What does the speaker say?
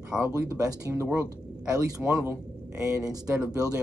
Probably the best team in the world, at least one of them. And instead of building